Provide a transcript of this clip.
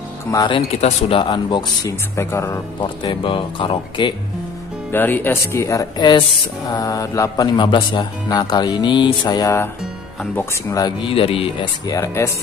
Kemarin kita sudah unboxing speaker portable karaoke dari SGRS 815 ya. Nah, kali ini saya unboxing lagi dari SGRS.